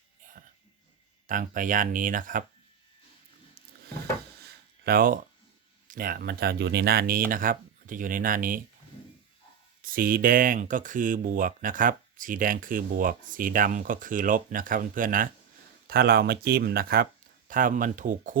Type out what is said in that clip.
ตั้งไปย่านนี้นะครับ แล้ว เนี่ยมันจะอยู่ในหน้านี้นะครับมันจะอยู่ในหน้านี้ สีแดงก็คือบวกนะครับ สีแดงคือบวก สีดำก็คือลบนะครับเพื่อนๆนะ ถ้าเรามาจิ้มนะครับ ถ้ามันถูกคู่